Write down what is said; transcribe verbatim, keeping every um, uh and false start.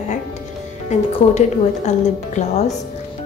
And coat it with a lip gloss.